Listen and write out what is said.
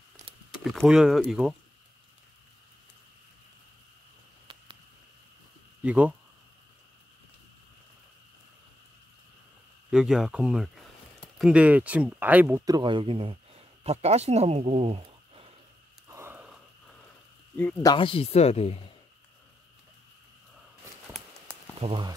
보여요, 이거? 이거? 여기야, 건물. 근데 지금 아예 못 들어가, 여기는. 다 가시나무고. 이 낫이 있어야 돼. 봐봐.